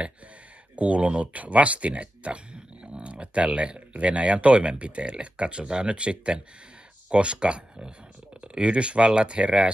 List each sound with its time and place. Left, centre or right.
0.7 s speech: right